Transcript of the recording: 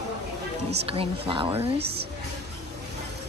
These green flowers.